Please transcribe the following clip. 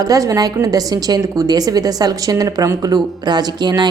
ప్రయాగ్రాజ్ వినాయకుడిని దర్శించేందుకు దేశ విదేశాలకు చెందిన ప్రముఖులు, రాజకీయ నాయకులు.